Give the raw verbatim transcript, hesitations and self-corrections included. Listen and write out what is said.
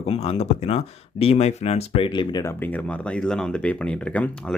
இருக்கும். அங்கே பார்த்தீங்கன்னா DMI finance private limited அப்படிங்கிற மாதிரி தான் இதில் நான் வந்து பே பண்ணிகிட்டு இருக்கேன். ஆல்ரெடி.